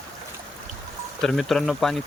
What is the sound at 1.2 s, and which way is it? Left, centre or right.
Speech, centre.